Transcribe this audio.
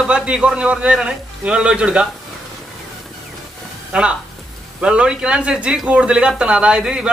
അപ്പൊ തീ കുറഞ്ഞു കുറഞ്ഞു വരാണ്. ഇനി വെള്ളം ഒഴിച്ചു കൊടുക്കാം. കാണാ, വെള്ളം ഒഴിക്കണ അനുസരിച്ച് കൂടുതൽ കത്തണം. അതായത്.